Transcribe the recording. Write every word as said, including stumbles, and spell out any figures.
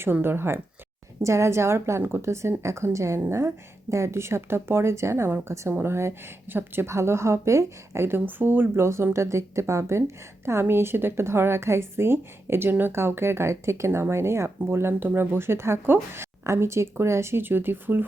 সুন্দর হয়। যারা যাওয়ার প্ল্যান করতেছেন এখন যান না, দেড় দুই সপ্তাহ পরে যান, আমার কাছে মনে হয় সবচেয়ে ভালো হবে। একদম ফুল ব্লসমটা দেখতে পাবেন। তা আমি এসে তো একটা ধরা খাইছি, এর জন্য কাউকে আর গাড়ির থেকে নামাই নাই। বললাম তোমরা বসে থাকো, আমি চেক করে আসি যদি ফুল।